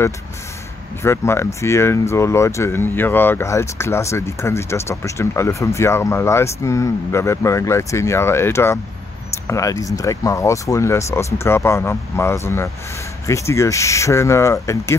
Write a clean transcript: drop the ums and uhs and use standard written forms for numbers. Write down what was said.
Ich würde mal empfehlen, so Leute in ihrer Gehaltsklasse, die können sich das doch bestimmt alle 5 Jahre mal leisten. Da wird man dann gleich 10 Jahre älter und all diesen Dreck mal rausholen lässt aus dem Körper. Ne? Mal so eine richtige schöne Entgiftung.